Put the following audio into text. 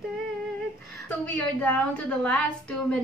So we are down to the last 2 minutes.